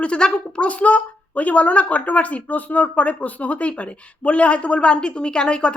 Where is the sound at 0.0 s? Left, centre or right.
Centre.